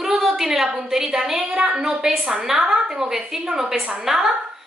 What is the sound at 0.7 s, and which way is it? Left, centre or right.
A woman's voice, centre.